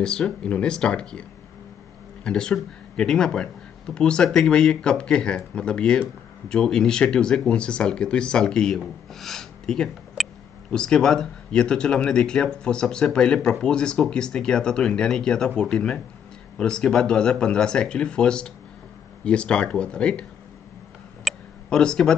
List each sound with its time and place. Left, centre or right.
0.0 s speech: centre
2.2 s speech: centre
21.3 s tick-tock: centre
21.6 s speech: centre